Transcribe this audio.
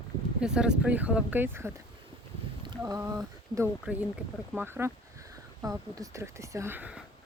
Я зараз приїхала в Гейтсхед до українки парикмахера. Буду стригтися.